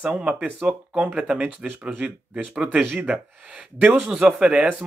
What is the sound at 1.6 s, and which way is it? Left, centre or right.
Speech, centre.